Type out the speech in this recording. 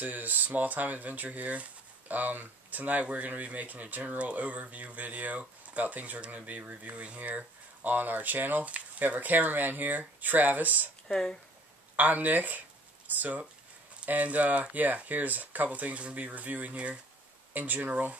This is Smalltime Adventure here. Tonight we're going to be making a general overview video about things we're going to be reviewing here on our channel. We have our cameraman here, Travis. Hey. I'm Nick. So, and yeah, here's a couple things we're going to be reviewing here in general.